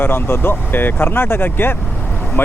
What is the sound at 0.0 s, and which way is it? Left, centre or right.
Speech, left.